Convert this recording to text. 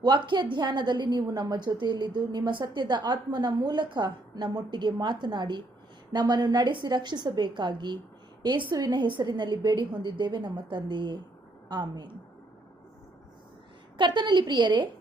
ವಾಕ್ಯ ಧ್ಯಾನದಲ್ಲಿ ನೀವು ನಮ್ಮ ಜೊತೆಯಲ್ಲಿದ್ದು ನಿಮ್ಮ ಸತ್ಯದ ಆತ್ಮನ ಮೂಲಕ ನಮ್ಮೊಟ್ಟಿಗೆ ಮಾತನಾಡಿ ನಮ್ಮನ್ನು ನಡೆಸಿ ರಕ್ಷಿಸಬೇಕಾಗಿ ಯೇಸುವಿನ ಹೆಸರಿನಲ್ಲಿ ಬೇಡಿ ಹೊಂದಿದ್ದೇವೆ ನಮ್ಮ ತಂದೆಯೇ, ಆಮೇನ್. ಕರ್ತನಲ್ಲಿ ಪ್ರಿಯರೇ,